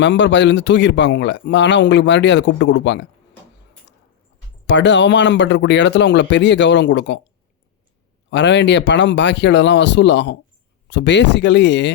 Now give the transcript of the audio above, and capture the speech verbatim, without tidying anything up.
Member பதவியிலேருந்து தூக்கியிருப்பாங்க உங்களை. ஆனால் உங்களுக்கு மறுபடியும் அதை கூப்பிட்டு கொடுப்பாங்க. படு அவமானம் படக்கூடிய இடத்துல உங்களை பெரிய கௌரவம் கொடுக்கும். வர வேண்டிய பணம் பாக்கிகளெல்லாம் வசூல் ஆகும். So basically.